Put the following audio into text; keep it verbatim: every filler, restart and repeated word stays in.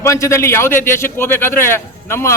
ಪ್ರಪಂಚದಲ್ಲಿ ಯಾವುದೇ ದೇಶಕ್ಕೆ ಹೋಗಬೇಕಾದ್ರೆ ನಮ್ಮ.